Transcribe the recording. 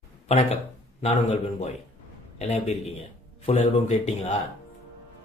வணக்கம், நான் உங்கள் பென் பாய். எல்லாம் எப்படி இருக்கீங்க? ஃபுல் ஆல்பம் கேட்டிங்களா?